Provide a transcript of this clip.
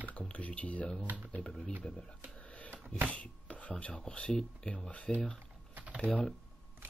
La commande que j'ai utilisée avant, et blablabla, blablabla. Ici, pour faire un petit raccourci, et on va faire perl.